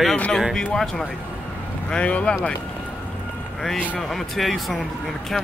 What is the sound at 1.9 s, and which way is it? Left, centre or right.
Speech, left.